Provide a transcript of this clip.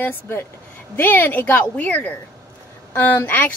But then it got weirder.